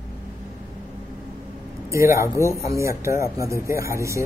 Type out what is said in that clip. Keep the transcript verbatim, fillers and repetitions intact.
এর আগেও আমি একটা আপনাদেরকে হারিসের।